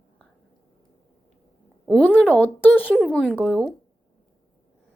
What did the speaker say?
오늘은 어떤 신고인가요?